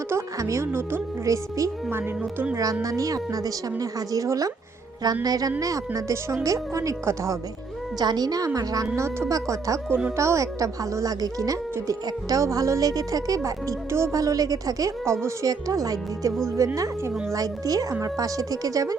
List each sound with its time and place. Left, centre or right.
0.3 s speech: right
1.2 s a woman's voice: right
1.9 s speech: right
2.8 s speech: right
5.2 s speech: right
6.3 s a woman's voice: right
7.9 s a woman's voice: right
9.3 s a woman's voice: right
14.2 s speech: right
16.6 s speech: right
17.3 s speech: right